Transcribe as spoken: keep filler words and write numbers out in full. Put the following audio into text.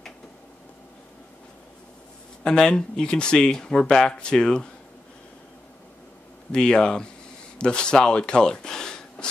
And then you can see we're back to the, uh, the solid color.